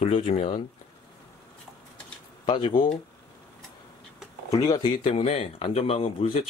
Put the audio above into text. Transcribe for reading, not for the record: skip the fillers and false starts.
돌려주면 빠지고 분리가 되기 때문에 안전망은 물세척.